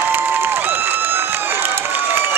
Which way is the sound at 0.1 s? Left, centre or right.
Right.